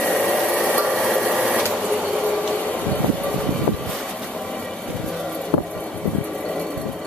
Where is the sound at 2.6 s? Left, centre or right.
Left.